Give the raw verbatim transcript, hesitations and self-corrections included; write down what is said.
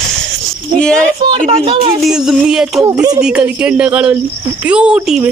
ये ये है चौधरी सिद्दीक अली के अंडा वाली ब्यूटी में।